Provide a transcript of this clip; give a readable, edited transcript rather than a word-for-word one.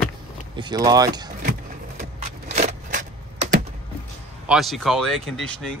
if you like. Icy cold air conditioning.